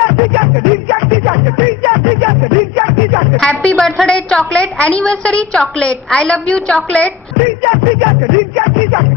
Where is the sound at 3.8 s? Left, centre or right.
Centre.